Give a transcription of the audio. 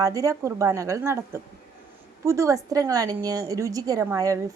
ആതിര കുർബാനകൾ നടത്തും. പുതുവസ്ത്രങ്ങളണിഞ്ഞ് രുചികരമായ.